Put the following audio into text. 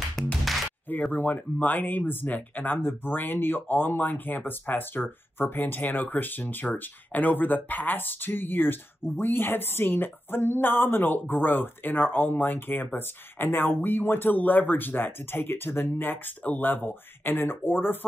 Hey everyone, my name is Nick, and I'm the brand new online campus pastor for Pantano Christian Church. And over the past 2 years, we have seen phenomenal growth in our online campus. And now we want to leverage that to take it to the next level. And in order for